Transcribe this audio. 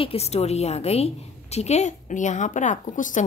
एक स्टोरी आ गई, ठीक है। यहाँ पर आपको कुछ।